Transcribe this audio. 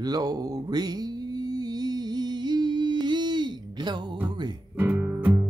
Glory, glory.